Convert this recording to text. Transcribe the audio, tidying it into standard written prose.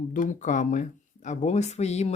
Думками, або своїми.